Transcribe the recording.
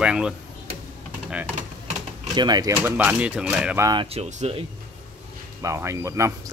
Vang luôn. Đấy. Chiếc này thì em vẫn bán như thường lệ là 3,5 triệu, bảo hành 1 năm.